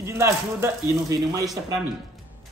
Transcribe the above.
Pedindo ajuda e não veio nenhuma extra pra mim.